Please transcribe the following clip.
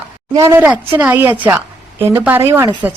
ഞാനൊരു അച്ഛനായി അച്ഛ എന്ന് പറയുവാണ്.